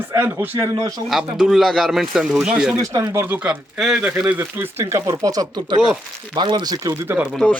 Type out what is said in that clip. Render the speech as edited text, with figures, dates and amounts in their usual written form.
And hosiery 919 Abdullah garments and hosiery. 919 নম্বর দোকান। এই দেখেন, এই যে টুইস্টিং কাপড় 75 টাকা। বাংলাদেশে কেউ দিতে পারবো না।